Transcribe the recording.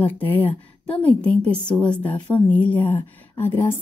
Plateia também tem pessoas da família. A